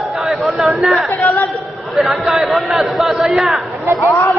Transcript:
ලංකාවේ කොල්ලා ඔන්න. අපේ ලංකාවේ කොල්ලා සුභාස් අයියා.